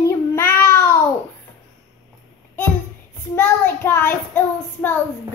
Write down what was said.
In your mouth. And smell it, guys. It will smell.